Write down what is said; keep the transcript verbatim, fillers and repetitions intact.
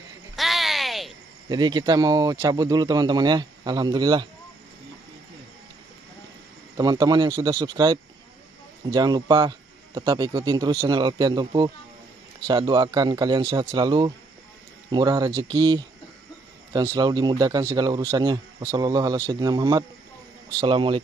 Hey. Jadi kita mau cabut dulu teman-teman ya. Alhamdulillah. Teman-teman yang sudah subscribe, jangan lupa tetap ikutin terus channel Alpian Dompu. Saya doakan kalian sehat selalu, murah rezeki, dan selalu dimudahkan segala urusannya. Wassalamualaikum warahmatullahi wabarakatuh. Wassalamualaikum.